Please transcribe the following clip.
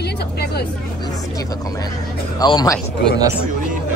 Million subscribers. Please give a comment. Oh my goodness.